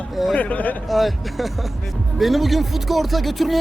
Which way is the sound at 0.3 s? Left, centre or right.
Left.